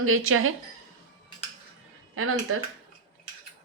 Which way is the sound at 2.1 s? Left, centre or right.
Right.